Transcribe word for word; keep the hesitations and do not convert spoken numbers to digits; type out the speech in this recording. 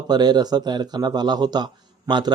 पर्यायी रस्ता तयार करण्यात आला होता. मात्र.